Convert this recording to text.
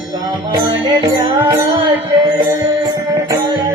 कामाने त्याचे.